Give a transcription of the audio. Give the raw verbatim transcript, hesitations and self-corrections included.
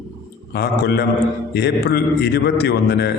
ആ കൊല്ലം ഏപ്രിൽ ഇരുപത്തിയൊന്നിന്.